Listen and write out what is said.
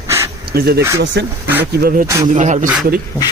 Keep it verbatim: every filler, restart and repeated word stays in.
এই যে দেখতে পাচ্ছেন আমরা কিভাবে হচ্ছে মধুগুলো হারভেস্ট করি।